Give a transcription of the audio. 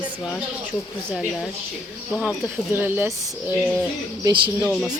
Var. Çok güzeller. Bu hafta Hıdrellez 5'inde olması.